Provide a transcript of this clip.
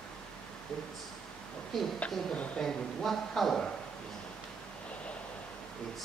Think of a penguin. What color is it? It's